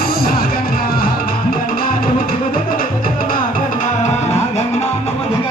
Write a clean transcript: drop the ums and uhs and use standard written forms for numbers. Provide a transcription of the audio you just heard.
నాగన్నా. నాగన్నా.